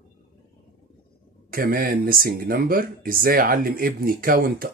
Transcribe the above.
كمان missing number. إزاي اعلم ابني count؟